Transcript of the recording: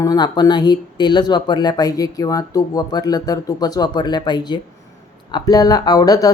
म्हणून आपणही तेलच वापरल्या पाहिजे किंवा तूप वापरलं तर तूपच वापरल्या पाहिजे. आपल्याला आवडत.